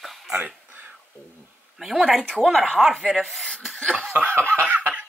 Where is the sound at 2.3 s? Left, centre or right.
Centre.